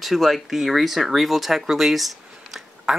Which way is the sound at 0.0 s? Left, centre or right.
Centre.